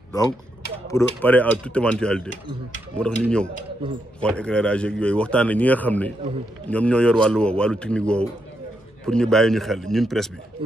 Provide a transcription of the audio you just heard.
Donc pour parer à toute éventualité, moo tax ñu ñëw xool éclairage yeeg yooyu, waxtaan ak ñi nga xam ne ñoom ñoo yor wàllu woowu, wàllu technique woowu, pour ñu bàyyi ñu xel ñun presse bi.